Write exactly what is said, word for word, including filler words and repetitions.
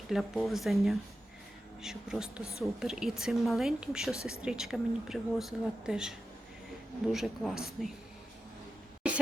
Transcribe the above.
Для повзання, що просто супер. І цим маленьким, що сестричка мені привозила, теж дуже класний.